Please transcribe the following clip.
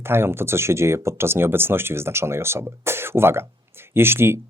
To, co się dzieje podczas nieobecności wyznaczonej osoby. Uwaga! Jeśli